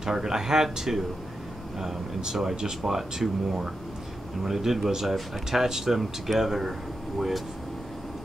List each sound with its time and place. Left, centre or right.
0.0 s speech: right
2.9 s speech: centre
4.4 s speech: centre